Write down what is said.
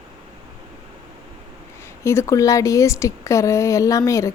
இதுக்குள்ளாடியே sticker எல்லாமே இருக்கு.